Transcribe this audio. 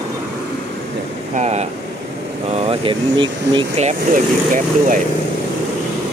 เนี่ยถ้า อ๋อเห็นมี Grab ด้วยมี Grab ด้วย